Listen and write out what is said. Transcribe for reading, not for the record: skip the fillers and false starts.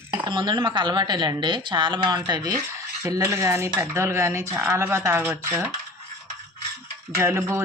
ఇంతకుముందు మాకు అలవాటేలండి, చాలా బాగుంటుంది. పిల్లలు కానీ పెద్దోళ్ళు కానీ చాలా బాగా తాగొచ్చు. జలుబు.